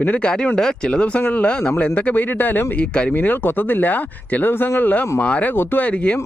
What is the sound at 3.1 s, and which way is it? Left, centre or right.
Speech, left.